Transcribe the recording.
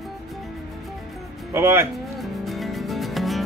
Bye-bye.